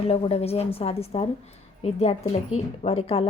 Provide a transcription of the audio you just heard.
కూడా విజయం సాధిస్తారు. విద్యార్థులకి వారి కళ.